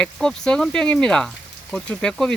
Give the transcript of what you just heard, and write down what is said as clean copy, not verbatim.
배꼽 썩은 병입니다. 고추 배꼽이.